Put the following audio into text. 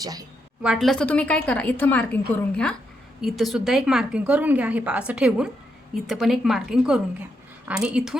आहे. वाटलंच तर तुम्ही काय करा, इथं मार्किंग करून घ्या, इथं सुद्धा एक मार्किंग करून घ्या. हे पहा, असं ठेवून इथं पण एक मार्किंग करून घ्या आणि इथून.